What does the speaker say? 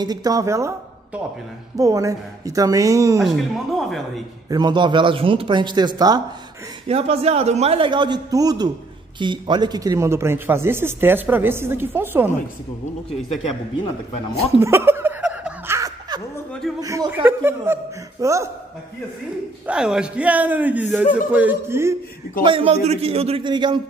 Tem que ter uma vela top, né? Boa, né? É. E também... Acho que ele mandou uma vela, Rick. Ele mandou uma vela junto pra gente testar. E, rapaziada, o mais legal de tudo, que olha o que ele mandou pra gente fazer esses testes pra ver se isso daqui funciona. Esse daqui é a bobina que vai na moto? Onde eu vou colocar aqui, mano? Hã? Aqui assim? Ah, eu acho que é, né, Niquinho? Aí você põe aqui. Mas o duro que tem que ligar.